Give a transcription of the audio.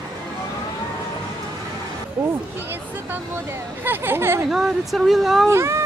Oh. He is supermodel. Oh my God, it's a real owl.